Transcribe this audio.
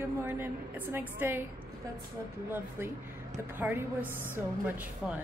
Good morning. It's the next day. That slept lovely. The party was so much fun.